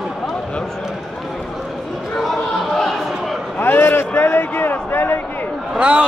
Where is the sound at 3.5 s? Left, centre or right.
Left.